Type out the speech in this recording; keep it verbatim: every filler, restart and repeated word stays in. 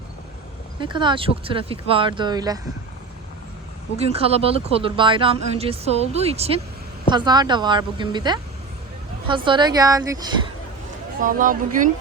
Ne kadar çok trafik vardı öyle. Bugün kalabalık olur. Bayram öncesi olduğu için pazar da var bugün bir de. Pazara geldik. Vallahi bugün.